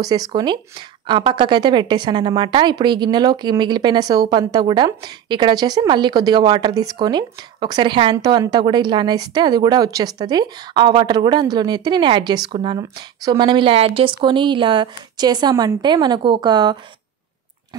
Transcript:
పోసేసుకొని పక్కకైతే పెట్టేశాను అనమాట. ఇప్పుడు ఈ గిన్నెలోకి మిగిలిపోయిన సోప్ అంతా కూడా ఇక్కడ వచ్చేసి మళ్ళీ కొద్దిగా వాటర్ తీసుకొని ఒకసారి హ్యాండ్తో అంతా కూడా ఇలా అనేస్తే అది కూడా వచ్చేస్తుంది. ఆ వాటర్ కూడా అందులోనైతే నేను యాడ్ చేసుకున్నాను. సో మనం ఇలా యాడ్ చేసుకొని ఇలా చేసామంటే మనకు ఒక